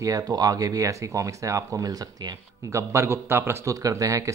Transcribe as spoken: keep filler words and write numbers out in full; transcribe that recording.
है, तो आगे भी ऐसी कॉमिक्स आपको मिल सकती हैं। गब्बर गुप्ता प्रस्तुत करते हैं।